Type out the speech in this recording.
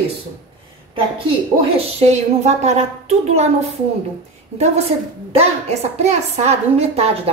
Isso, para que o recheio não vá parar tudo lá no fundo. Então, você dá essa pré-assada em metade da